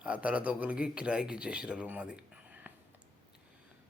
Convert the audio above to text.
ఆ తర్వాత ఒకరికి కిరాయికి ఇచ్చేసారు రూమ్ అది.